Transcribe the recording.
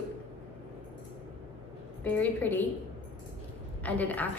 Very pretty. And an